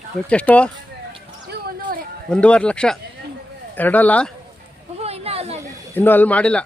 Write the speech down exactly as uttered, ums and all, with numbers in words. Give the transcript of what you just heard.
ಇವಕ್ಕೆಷ್ಟು? ಒಂದೂವರೆ ಲಕ್ಷ. ಎರಡಲ್ಲ? ಇನ್ನೂ ಅಲ್ಲಿ ಮಾಡಿಲ್ಲ.